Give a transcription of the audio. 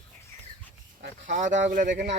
আর খাওয়া দাওয়াগুলো দেখেন।